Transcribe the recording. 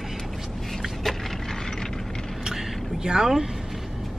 Y'all.